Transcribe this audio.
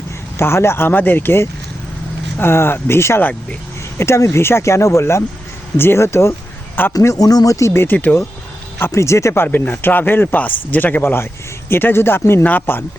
তাহলে আমাদেরকে ভিসা লাগবে। এটা আমি ভিসা কেন বললাম, যেহেতু আপনি অনুমতি ব্যতীত আপনি যেতে পারবেন না, ট্রাভেল পাস যেটাকে বলা হয়, এটা যদি আপনি না পান।